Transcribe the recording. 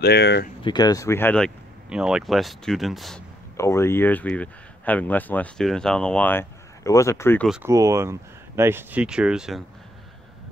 There because we had like, you know, like less students over the years. We've been having less and less students. I don't know why. It was a pretty cool school and nice teachers and.